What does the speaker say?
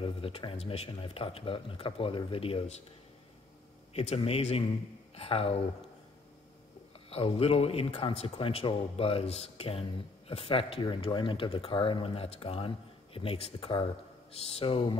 Of the transmission I've talked about in a couple other videos. It's amazing how a little inconsequential buzz can affect your enjoyment of the car, and when that's gone, it makes the car so